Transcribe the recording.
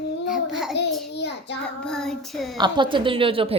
아파트. 아파트 들려줘.